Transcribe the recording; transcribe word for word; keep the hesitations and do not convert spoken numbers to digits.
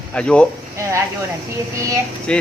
อายุ เอออายุน่ะสี่สี่ สี่